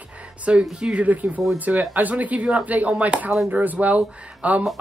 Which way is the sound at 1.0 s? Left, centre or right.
Right.